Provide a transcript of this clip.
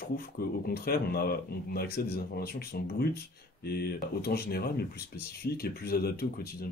Trouve qu'au contraire, on a accès à des informations qui sont brutes et autant générales, mais plus spécifiques et plus adaptées au quotidien.